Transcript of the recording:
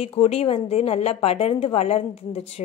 கொடி வந்து நல்லா படர்ந்து வளர்ந்துருந்துச்சு.